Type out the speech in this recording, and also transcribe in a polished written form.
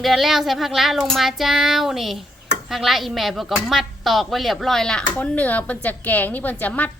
เดือดแล้วใส่ผักละลงมาเจ้านี่ ผักละอี่แม่เปิ้นก็มัดตอกไว้เรียบร้อยละ คนเหนือเปิ้นจะแก๋งนี่เปิ้นจะมัด